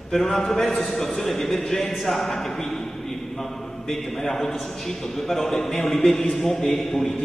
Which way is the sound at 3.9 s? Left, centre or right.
Centre.